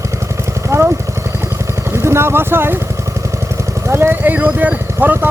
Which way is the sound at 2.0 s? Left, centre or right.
Right.